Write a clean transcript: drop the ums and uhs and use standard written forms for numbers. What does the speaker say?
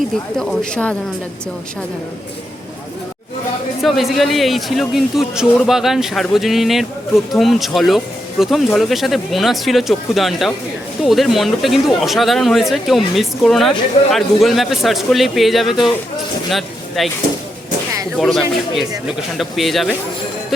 দেখতে অসাধারণ লাগছে, অসাধারণ। সো বেসিক্যালি এই ছিল কিন্তু চোরবাগান সার্বজনীনের প্রথম ঝলক। প্রথম ঝলকের সাথে বোনাস ছিল চক্ষুদানটাও। তো ওদের মণ্ডপটা কিন্তু অসাধারণ হয়েছে, কেউ মিস করো না। আর গুগল ম্যাপে সার্চ করলেই পেয়ে যাবে, তো না লাইক খুব বড় ব্যাপার, লোকেশনটা পেয়ে যাবে। তো।